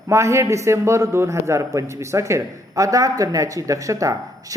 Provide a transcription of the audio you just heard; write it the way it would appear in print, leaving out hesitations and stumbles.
माहे डिसेंबर 2025 अखेर अदा करण्याची दक्षता.